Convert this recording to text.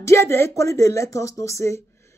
There they equally dey let us know say.